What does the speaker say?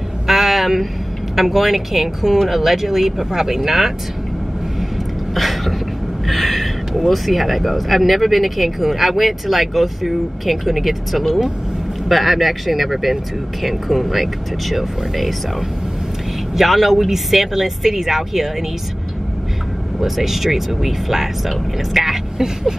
I'm going to Cancun allegedly, but probably not. We'll see how that goes. I've never been to Cancun. I went to like go through Cancun to get to Tulum, but I've actually never been to Cancun like to chill for a day. So y'all know we be sampling cities out here in these, we'll say streets, but we fly, so in the sky.